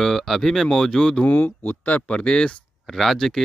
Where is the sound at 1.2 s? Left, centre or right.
Left; by 2.5 s centre.